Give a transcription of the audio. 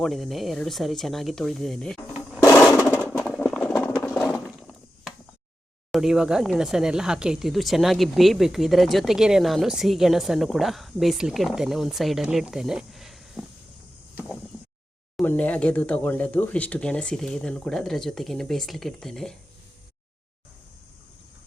ತಗೊಂಡಿದ್ದೇನೆ, ಎರಡು ಸಾರಿ ಚೆನ್ನಾಗಿ ತೊಳೆದಿದ್ದೇನೆ. ನೋಡಿ, ಇವಾಗ ಗೆಣಸನ್ನೆಲ್ಲ ಹಾಕಿ ಆಯಿತು. ಇದು ಚೆನ್ನಾಗಿ ಬೇಯಬೇಕು. ಇದರ ಜೊತೆಗೇ ನಾನು ಸಿಹಿ ಗೆಣಸನ್ನು ಕೂಡ ಬೇಯಿಸಲಿಕ್ಕೆ ಇಡ್ತೇನೆ, ಒಂದು ಸೈಡಲ್ಲಿ ಇಡ್ತೇನೆ. ಮೊನ್ನೆ ಅಗೆದು ತಗೊಂಡದ್ದು ಇಷ್ಟು ಗೆಣಸಿದೆ, ಇದನ್ನು ಕೂಡ ಅದರ ಜೊತೆಗೇನೆ ಬೇಯಿಸಲಿಕ್ಕೆ ಇಡ್ತೇನೆ.